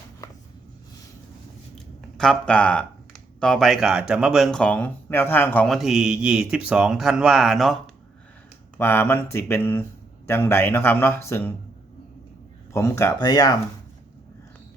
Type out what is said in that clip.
ครับกะ ต่อไปกะจะมาเบิ่งของแนวทางของวันที่22ธันวาเนาะ ว่ามันสิเป็นจังไดเนาะครับเนาะซึ่ง ผมกะพยายาม